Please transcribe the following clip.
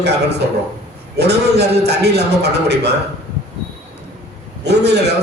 உணவுக்காகன்னு சொல்றோம். உணவுங்கிறது தண்ணி இல்லாம பண்ண முடியுமா? பூமியில.